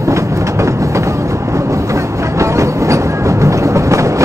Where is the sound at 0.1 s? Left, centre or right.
Right.